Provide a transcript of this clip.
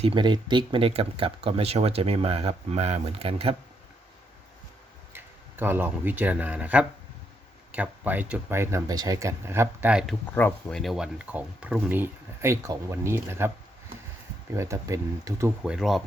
ที่ไม่ได้ติ๊กไม่ได้กำกับก็ไม่ใช่ว่าจะไม่มาครับมาเหมือนกันครับ ก็ลองวิจารณานะครับ แคปไว้จดไว้นำไปใช้กันนะครับได้ทุกรอบหวยในวันของพรุ่งนี้ของวันนี้นะครับ ไม่ว่าจะเป็นทุกๆหวยรอบ